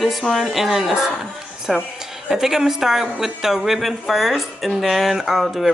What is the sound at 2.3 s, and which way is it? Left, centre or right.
A woman's voice, centre.